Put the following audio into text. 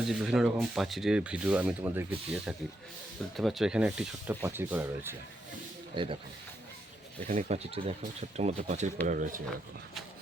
যে বিভিন্ন রকম প্রাচীরের ভিডিও আমি তোমাদেরকে দিয়ে থাকি। দেখতে পাচ্ছ এখানে একটি ছোট্ট প্রাচীর করা রয়েছে। এই দেখো, এখানে প্রাচীরটি দেখো, ছোট্ট মতো প্রাচীর করা রয়েছে। দেখো।